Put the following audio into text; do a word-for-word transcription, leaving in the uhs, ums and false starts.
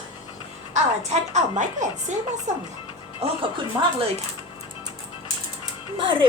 เออฉันเอาไม้แขวนเสื้อมาส่งค่ะ โอ้ขอบคุณมากเลยค่ะ มาเร็ว.